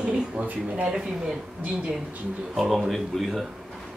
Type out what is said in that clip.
One female. Another female, Ginger. Ginger. How long already bully her?